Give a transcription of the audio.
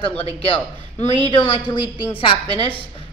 To let it go. Remember, you don't like to leave things half finished.